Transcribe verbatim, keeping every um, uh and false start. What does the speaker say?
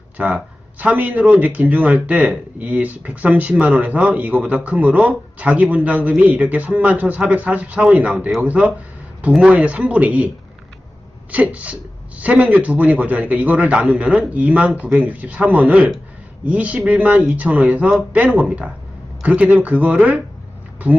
자, 삼 인으로 이제 긴증할 때 이 백삼십만 원에서 이거보다 크므로 자기 분담금이 이렇게 삼만 천사백사십사 원이 나온대. 여기서 부모의 삼분의 이, 세, 세 명 중 두 분이 거주하니까 이거를 나누면은 이만 구백육십삼 원을 이십일만 이천 원에서 빼는 겁니다. 그렇게 되면 그거를 부모